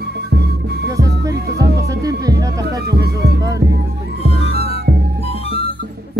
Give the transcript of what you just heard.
Dios Espíritu Santo sutinpi hinataq kachun Jesús, Padre, Hijo, Espíritu Santo.